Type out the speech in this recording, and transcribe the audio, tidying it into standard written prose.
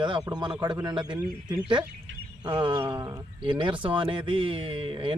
కదా, అప్పుడు మనం కడుపు నిండా తింటే ఈ నీరసం అనేది.